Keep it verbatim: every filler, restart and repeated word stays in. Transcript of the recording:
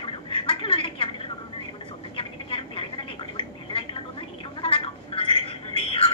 മറ്റുള്ളവരുടെ കമന്റുകൾ നോക്കുന്ന നേരം കൊണ്ട് സ്വന്തം കമന്റിന്റെ കാര്യം പറയുന്നതല്ലേ കുറച്ചുകൂടി നല്ലതായിട്ടുള്ള തോന്നുന്നത് എനിക്ക് തോന്നുന്നത് അതാട്ടോ. നീ.